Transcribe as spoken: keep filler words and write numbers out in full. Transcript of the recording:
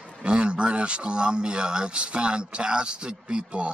in British Columbia. It's fantastic, people.